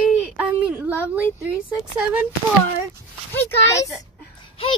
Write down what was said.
I mean, Lovely 3674. Hey guys. Hey.